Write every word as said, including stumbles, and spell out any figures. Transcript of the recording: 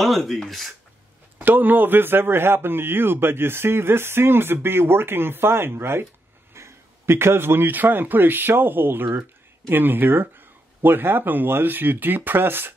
One of these. Don't know if this ever happened to you, but you see, this seems to be working fine, right? Because when you try and put a shell holder in here, what happened was you depress